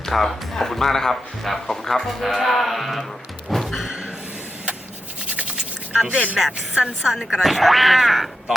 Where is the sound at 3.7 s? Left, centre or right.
Centre.